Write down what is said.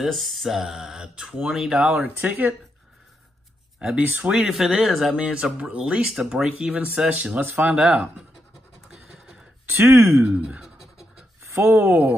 This $20 ticket. That'd be sweet if it is. I mean, it's at least a break-even session. Let's find out. 2, 4.